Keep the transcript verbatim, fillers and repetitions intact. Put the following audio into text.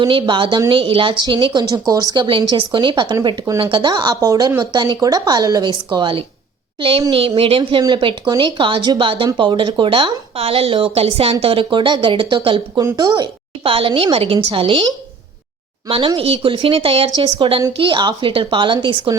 బాదంని, ఇలాచీని కొంచెం కోర్స్గా బ్లెండ్ చేసుకొని పక్కన పెట్టుకున్నాం కదా, ఆ పౌడర్ మొత్తాన్ని కూడా పాలల్లో వేసుకోవాలి. ఫ్లేమ్ని మీడియం ఫ్లేమ్లో పెట్టుకొని కాజు బాదం పౌడర్ కూడా పాలల్లో కలిసేంత వరకు కూడా గరిటతో కలుపుకుంటూ ఈ పాలని మరిగించాలి. మనం ఈ కుల్ఫీని తయారు చేసుకోవడానికి హాఫ్ లీటర్ పాలను తీసుకున్నాం.